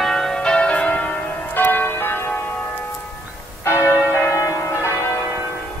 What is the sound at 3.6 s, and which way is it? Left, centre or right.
Church bell, left.